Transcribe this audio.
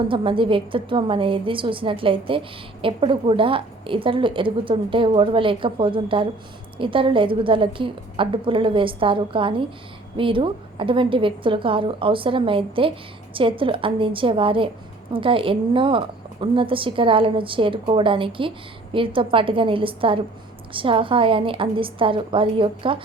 కొంతమంది వ్యక్తిత్వం అనేది చూసినట్లయితే ఎప్పుడు కూడా ఇతరులు ఎదుగుతుంటే ఓర్వలేకపోతుంటారు. ఇతరుల ఎదుగుదలకి అడ్డుపుల్లలు వేస్తారు. కానీ వీరు అటువంటి వ్యక్తులు కారు. అవసరమైతే చేతులు అందించేవారే. ఇంకా ఎన్నో ఉన్నత శిఖరాలను చేరుకోవడానికి వీరితో పాటుగా నిలుస్తారు. సహాయాన్ని అందిస్తారు. వారి యొక్క.